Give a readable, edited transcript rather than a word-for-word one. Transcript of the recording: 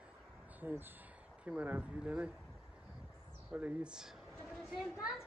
Gente, que maravilha, né? Olha isso.